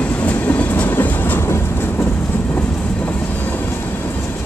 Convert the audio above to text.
(no speech)